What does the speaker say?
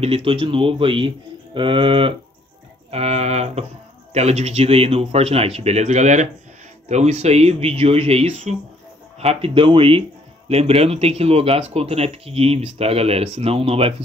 Habilitou de novo aí a tela dividida aí no Fortnite, beleza, galera? Então isso aí, o vídeo de hoje é isso, rapidão aí. Lembrando, tem que logar as contas na Epic Games, tá, galera? Senão não vai funcionar.